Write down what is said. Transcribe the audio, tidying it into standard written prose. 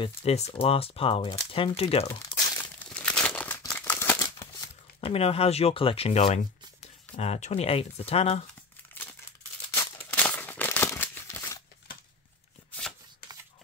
With this last pile, we have 10 to go. Let me know how's your collection going. 28 Zatanna.